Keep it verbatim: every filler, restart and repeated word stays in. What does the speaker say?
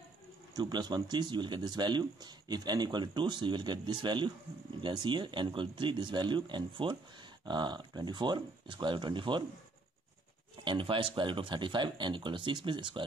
two plus one three, so you will get this value. If n equal to two, so you will get this value. You can see here n equal to three, this value, n four, uh, twenty-four, square root twenty-four, n five, square root of thirty-five, n equal to six means square.